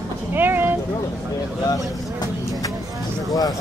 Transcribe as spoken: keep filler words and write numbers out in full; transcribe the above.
Aaron.